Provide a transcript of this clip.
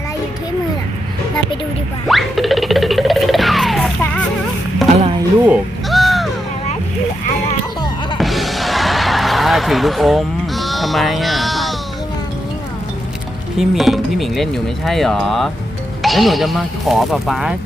อะไรอยู่ที่มือน่ะ เราไปดูดีกว่า ป๊า อะไรลูก แต่ว่าคืออะไร ถือลูกอมทำไมอ่ะ ขอกินอันนี้หน่อย พี่หมิงเล่นอยู่ไม่ใช่หรอ แล้วหนูจะมาขอป๊าป๊า